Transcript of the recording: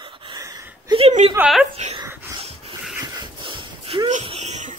Give me that.